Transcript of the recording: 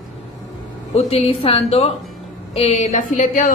Utilizando la fileteadora.